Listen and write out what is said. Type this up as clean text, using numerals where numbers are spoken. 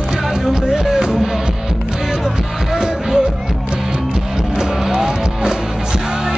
Got no middle in the modern world.